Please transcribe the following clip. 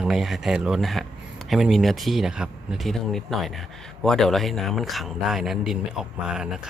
ในหายแทนรถนะฮะให้มันมีเนื้อที่นะครับ เนื้อที่ตั้งนิดหน่อยนะเพราะว่าเดี๋ยวเราให้น้ำมันขังได้นะดินไม่ออกมานะค